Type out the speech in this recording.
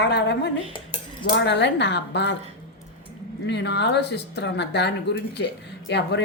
వాడాలని నా బాధ. నేను ఆలోచిస్తున్నాను దాని గురించే. ఎవరు.